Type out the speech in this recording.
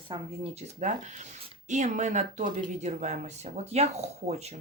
Сам Генічеськ, да? І ми на тобі відірвемося. От як хочемо.